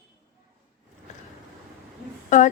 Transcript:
আর।